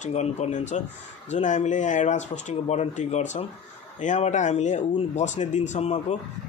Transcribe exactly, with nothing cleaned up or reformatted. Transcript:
गर्नुपर्ने हुन्छ, जुन हामीले यहाँ एडभान्स पोस्टिङको बटन टिक गर्छौँ। यहाँबाट हामीले ऊ बस्ने दिनसम्मको।